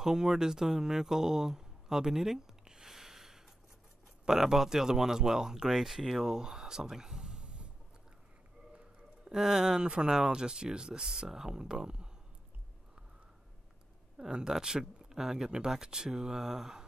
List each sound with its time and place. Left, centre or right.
0.0 s speech: centre
9.3 s speech: centre
14.3 s speech: centre